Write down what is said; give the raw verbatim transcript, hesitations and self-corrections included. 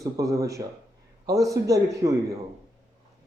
Позивача, але суддя відхилив його.